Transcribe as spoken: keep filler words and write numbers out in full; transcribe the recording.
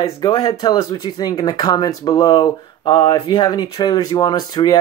Guys, go ahead, tell us what you think in the comments below. Uh, if you have any trailers you want us to react